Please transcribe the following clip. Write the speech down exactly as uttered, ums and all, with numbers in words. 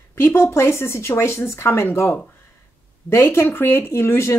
People, places, situations come and go. They can create illusions.